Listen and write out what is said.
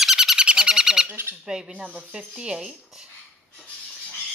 Like I said, this is baby number 58.